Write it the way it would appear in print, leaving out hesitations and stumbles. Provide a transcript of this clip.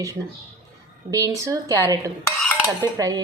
చేసిన. Beans, carrot కలిపి fry.